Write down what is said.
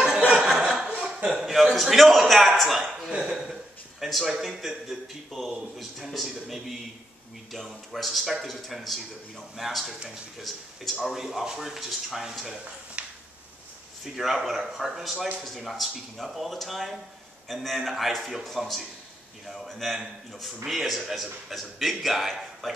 You know, because we know what that's like. And so I think that people, there's a tendency that maybe we don't, or I suspect there's a tendency that we don't master things because it's already awkward just trying to figure out what our partner's like because they're not speaking up all the time. And then I feel clumsy, you know, and then, you know, for me as a big guy, like